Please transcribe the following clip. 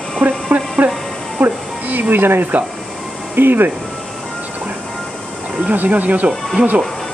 これ、これ、これ、これ、EV じゃないですか。EV。ちょっとこれ、行きましょう、行きましょう、行きましょう、行きましょう。